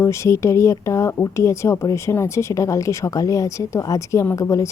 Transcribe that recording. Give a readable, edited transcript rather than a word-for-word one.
সেইটারই একটা ওটি আছে, অপারেশন আছে, সেটা কালকে সকালে আছে। তো আজকে আমাকে বলেছে।